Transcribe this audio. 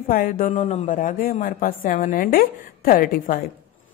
5 दोनों नंबर आ गए हमारे पास, 7 एंड 35।